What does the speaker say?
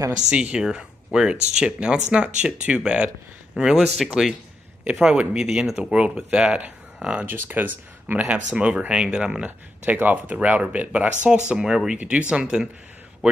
Kind of see here where it's chipped. Now it's not chipped too bad, and realistically it probably wouldn't be the end of the world with that, just because I'm going to have some overhang that I'm going to take off with the router bit. But I saw somewhere where you could do something where